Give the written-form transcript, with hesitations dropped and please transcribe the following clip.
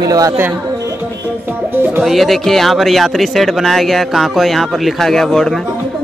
मिलवाते हैं। तो ये देखिए यहाँ पर यात्री सेट बनाया गया है, कांको यहाँ पर लिखा गया बोर्ड में।